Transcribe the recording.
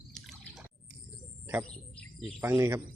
ครับ อีกฝั่งหนึ่งครับ